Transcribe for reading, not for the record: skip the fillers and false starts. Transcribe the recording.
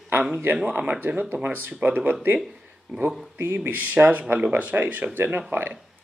আমার যেন তোমার শ্রীপদপদ্মে ভক্তি, বিশ্বাস, ভালোবাসা এসব যেন হয়।